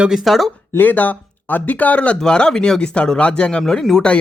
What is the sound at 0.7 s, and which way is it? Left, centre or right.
Speech, left.